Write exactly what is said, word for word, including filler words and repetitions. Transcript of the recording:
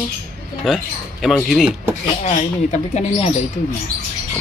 Hah? Emang gini? Ya, ini, tapi kan ini ada itunya.